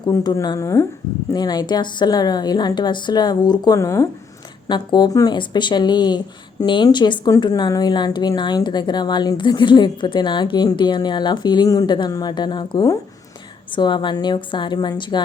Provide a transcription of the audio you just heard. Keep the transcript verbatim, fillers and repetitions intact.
అనుకుంటున్నాను. నేనైతే అస్సలు ఇలాంటివి అస్సలు ఊరుకోను. నాకు కోపం, ఎస్పెషల్లీ నేను చేసుకుంటున్నాను ఇలాంటివి నా ఇంటి దగ్గర, వాళ్ళ ఇంటి దగ్గర లేకపోతే నాకేంటి అని అలా ఫీలింగ్ ఉంటుంది అనమాట నాకు. సో అవన్నీ ఒకసారి మంచిగా.